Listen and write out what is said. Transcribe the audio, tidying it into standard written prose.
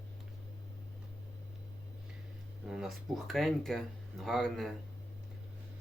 Воно у нас пухкеньке, гарне.